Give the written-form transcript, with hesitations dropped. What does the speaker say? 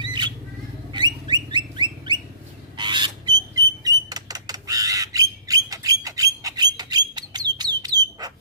(no speech)